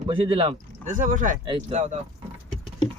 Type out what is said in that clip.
বসিয়ে দিলাম। দেশে বসায়। এই তো। দাও দাও।